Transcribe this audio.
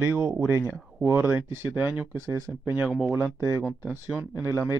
Rodrigo Ureña, jugador de 27 años que se desempeña como volante de contención en el América.